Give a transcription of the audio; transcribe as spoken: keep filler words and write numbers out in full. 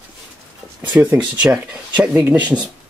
A few things to check. Check the ignition.